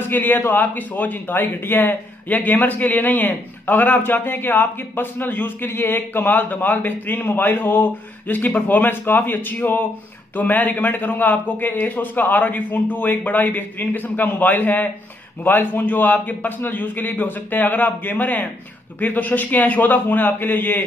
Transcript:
के लिए तो आपकी सोच इंतहाई घटिया है, यह गेमर्स के लिए नहीं है। अगर आप चाहते हैं कि आपकी पर्सनल यूज़ के लिए एक कमाल धमाल बेहतरीन मोबाइल हो जिसकी परफॉर्मेंस काफ़ी अच्छी हो, तो मैं रिकमेंड करूंगा आपको कि ASUS का ROG Phone 2 एक बड़ा ही बेहतरीन किस्म का मोबाइल है। मोबाइल फ़ोन जो आपके पर्सनल यूज़ के लिए भी हो सकता है। अगर आप गेमर हैं तो फिर तो शशके हैं, शोधा फ़ोन है आपके लिए ये।